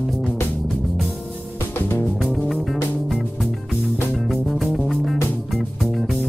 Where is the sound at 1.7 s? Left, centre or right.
Left.